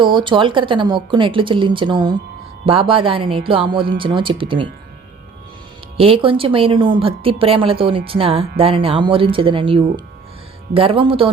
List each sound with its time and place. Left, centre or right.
0.0 s a woman's voice: right
6.0 s a woman's voice: right